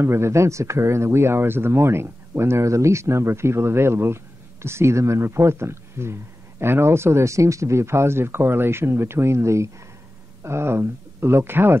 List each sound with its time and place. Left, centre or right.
0.0 s speech: right